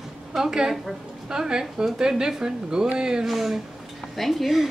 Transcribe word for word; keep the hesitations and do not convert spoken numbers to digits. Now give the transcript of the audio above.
Okay. All right. Well, if they're different, go ahead, honey. Thank you.